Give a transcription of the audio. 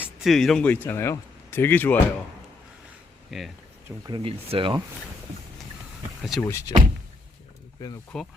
이런 거 있잖아요. 되게 좋아요. 예, 좀 그런 게 있어요. 같이 보시죠. 빼놓고.